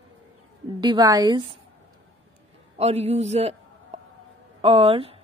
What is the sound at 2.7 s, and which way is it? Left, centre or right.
A man's voice, right.